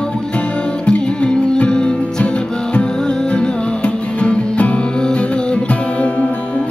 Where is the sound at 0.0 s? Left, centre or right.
Centre.